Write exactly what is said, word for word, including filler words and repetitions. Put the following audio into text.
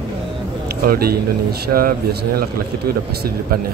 Kalau di Indonesia biasanya laki-laki itu udah pasti di depan ya.